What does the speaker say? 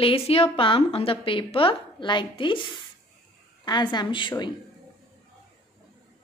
Place your palm on the paper like this as I am showing.